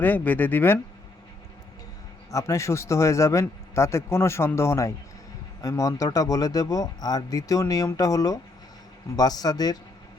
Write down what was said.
বেঁধে দিবেন, আপনি সুস্থ হয়ে যাবেন, তাতে কোনো সন্দেহ নাই। আমি মন্ত্রটা বলে দেব। আর দ্বিতীয় নিয়মটা হলো বাচ্চাদের।